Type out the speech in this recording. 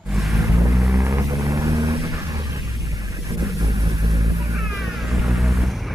(no speech)